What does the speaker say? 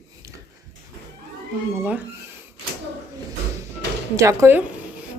Мала. Дякую.